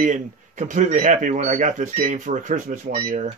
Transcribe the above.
Being completely happy when I got this game for Christmas one year.